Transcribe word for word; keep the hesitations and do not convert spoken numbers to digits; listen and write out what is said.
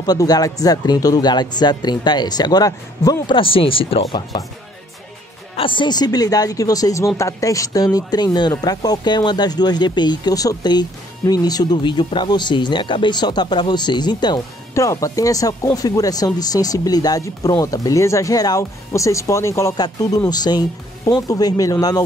Do Galaxy A trinta ou do Galaxy A trinta S. Agora vamos pra Sense, tropa. A sensibilidade que vocês vão estar testando e treinando para qualquer uma das duas D P I que eu soltei no início do vídeo para vocês, né? Acabei de soltar para vocês. Então, tropa, tem essa configuração de sensibilidade pronta, beleza? Geral, vocês podem colocar tudo no cem, ponto vermelho na